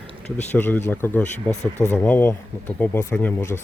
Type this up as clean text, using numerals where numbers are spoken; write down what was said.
Oczywiście, jeżeli dla kogoś basen to za mało, no to po basenie może